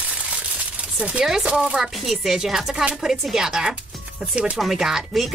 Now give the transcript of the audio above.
So here's all of our pieces. You have to kind of put it together. Let's see which one we got. We